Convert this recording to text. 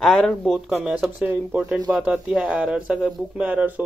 Error बहुत कम है। सबसे इम्पोर्टेंट बात आती है एरर्स। अगर बुक में एरर्स हो।